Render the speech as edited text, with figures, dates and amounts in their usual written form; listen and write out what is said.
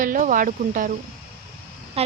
వాడుకుంటారు.